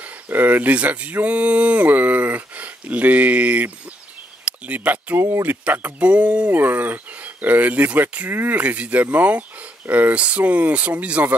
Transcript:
Les avions, les bateaux, les paquebots, les voitures, évidemment, sont mis en valeur.